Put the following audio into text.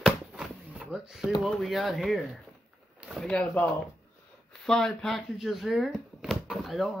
Let's see what we got here. I got about 5 packages here. I don't